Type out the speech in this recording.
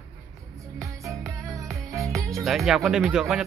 Đấy, nhạc vẫn đây bình thường các bác nhá.